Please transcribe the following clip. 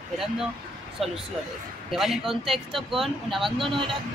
Esperando soluciones que van en contexto con un abandono de la